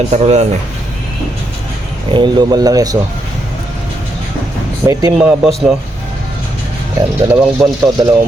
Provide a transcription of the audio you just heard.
Tarulan eh. Yung lumang langis oh. May team mga boss, no. Yan, 2 buwan to, 2.